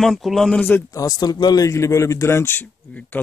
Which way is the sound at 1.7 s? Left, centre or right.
Left.